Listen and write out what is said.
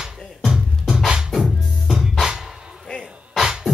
Damn. Damn.